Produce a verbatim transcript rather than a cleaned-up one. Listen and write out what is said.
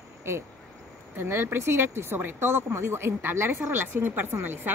Eh, tener el precio directo y sobre todo, como digo, entablar esa relación y personalizar.